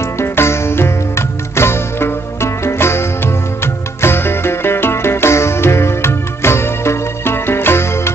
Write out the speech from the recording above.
(no speech)